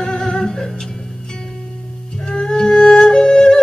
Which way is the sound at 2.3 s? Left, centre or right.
Centre.